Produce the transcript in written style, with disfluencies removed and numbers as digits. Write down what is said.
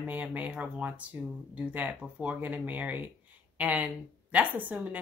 May have made her want to do that before getting married. And that's assuming that